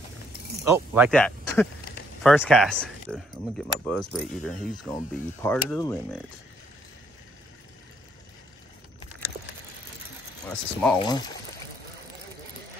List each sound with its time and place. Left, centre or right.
0.7 s mechanisms: centre
1.1 s speech: centre
10.4 s speech: centre
11.0 s speech: centre